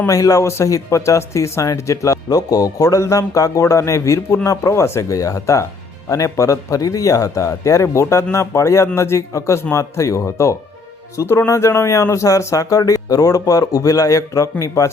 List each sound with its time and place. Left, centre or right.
0.1 s speech: left